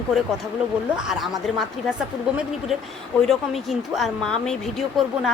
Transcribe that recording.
করে কথাগুলো বললো। আর আমাদের মাতৃভাষা পূর্ব মেদিনীপুরের ওই রকমই কিন্তু। আর মা মেয়ে ভিডিও করবো না।